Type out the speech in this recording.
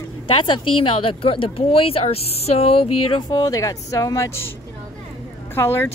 That's a female. The boys are so beautiful. They got so much color.